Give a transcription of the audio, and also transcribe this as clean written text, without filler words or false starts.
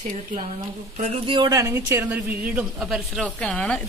ചെയ്തിട്ടുള്ളതാണ്. നമുക്ക് പ്രകൃതിയോട് ഇണങ്ങി ചേരുന്ന ഒരു വീടും പരിസരവും ഒക്കെ ആണ്.